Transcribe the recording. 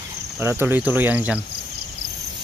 Para tuloy-tuloy yan dyan.